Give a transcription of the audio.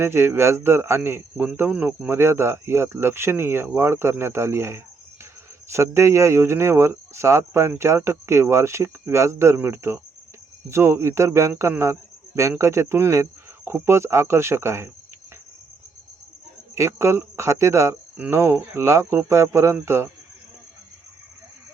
योजनेचे व्याजदर आणि गुंतवणूक मर्यादा यात लक्षणीय वाढ करण्यात आली आहे. सध्या या योजनेवर 7.4% वार्षिक व्याजदर मिळतो, जो इतर बँकाच्या तुलनेत खूपच आकर्षक आहे. एकल खातेदार 9 लाख रुपयापर्यंत.